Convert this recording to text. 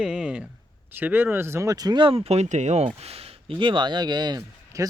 재배론에서 정말 중요한 포인트예요. 이게 만약에 계속